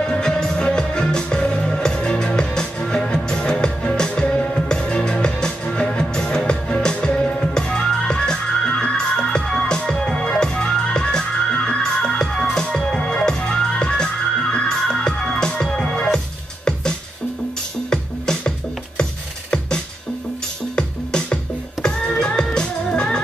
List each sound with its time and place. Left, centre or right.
0.0 s music: centre
17.8 s music: centre
20.7 s music: centre